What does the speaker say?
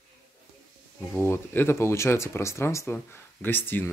Вот, это получается пространство гостиной.